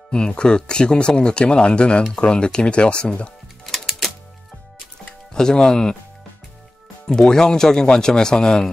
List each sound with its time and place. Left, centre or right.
0.1 s speech: centre
3.6 s music: centre
5.3 s speech: centre
7.1 s speech: centre